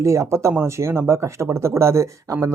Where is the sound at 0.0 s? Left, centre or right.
Right.